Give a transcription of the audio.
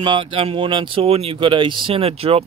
Marked, unworn, untorn. You've got a centre drop.